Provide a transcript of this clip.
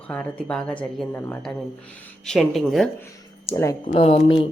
హారతి బాగా జరిగిందనమాట. I mean shunting like మా మమ్మీ.